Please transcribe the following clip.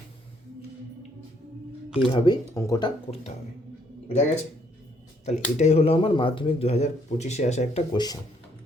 এইভাবে অঙ্কটা করতে হবে, বোঝা গেছে? তাহলে এটাই হলো আমার মাধ্যমিক 2025-এ আসা একটা কোশ্চেন।